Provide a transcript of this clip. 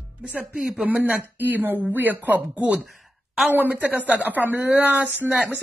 Mi seh, people, mi not even wake up good. And when mi tek a stock from last night, mi seh,